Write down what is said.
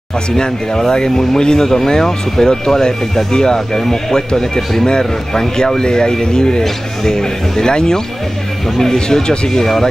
Fascinante, la verdad que es muy, muy lindo torneo, superó todas las expectativas que habíamos puesto en este primer ranqueable aire libre del año 2018, así que la verdad.